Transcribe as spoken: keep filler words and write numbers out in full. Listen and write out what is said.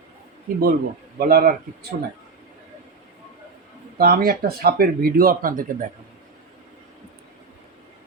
কি বলবো, বলার আর কিচ্ছু নাই। তা আমি একটা সাপের ভিডিও আপনাদেরকে দেখাবো।